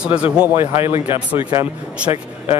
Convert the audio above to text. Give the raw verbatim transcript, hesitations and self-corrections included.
So there's a Huawei HiLink app, so you can check uh,